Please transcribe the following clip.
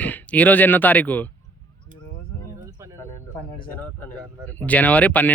ఈరోజు ఎన్నో తారీఖు? జనవరి 12.